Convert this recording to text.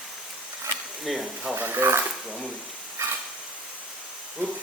นี่เข้ากันเลยหัวมุม ปึ๊บ